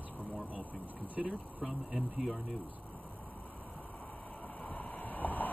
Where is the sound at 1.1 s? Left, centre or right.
Right.